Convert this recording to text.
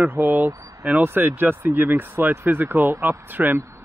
Hole, and also adjusting, giving slight physical up trim.